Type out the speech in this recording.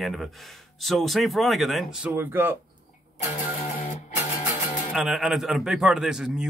End of it. So Saint Veronica then. So we've got, and a big part of this is